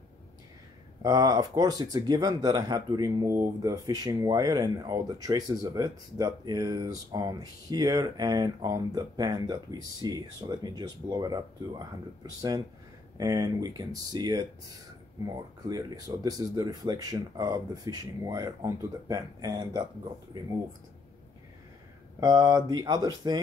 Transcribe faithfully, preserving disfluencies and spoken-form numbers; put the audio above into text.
Uh, of course, it's a given that I had to remove the fishing wire and all the traces of it that is on here and on the pen that we see. So let me just blow it up to a hundred percent and we can see it more clearly. So this is the reflection of the fishing wire onto the pen, and that got removed. Uh, the other thing